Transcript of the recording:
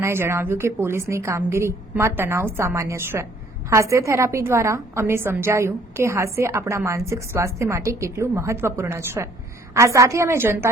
જણાવ્યું કે પોલીસની કામગીરીમાં તણાવ સામાન્ય છે. હાસ્ય થેરાપી દ્વારા અમને સમજાયું કે હાસ્ય આપણા માનસિક સ્વાસ્થ્ય માટે કેટલું મહત્વપૂર્ણ છે. આ સાથે અમે જનતા.